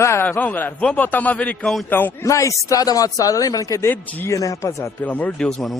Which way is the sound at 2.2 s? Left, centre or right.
Left.